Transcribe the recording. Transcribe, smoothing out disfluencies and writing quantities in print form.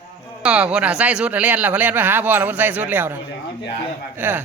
อ้อ พุ้นน่ะ ใส่ชุดแล่นแล้ว แล่นไปหาพ่อแล้ว เพิ่นใส่ชุดแล้วนะ เออ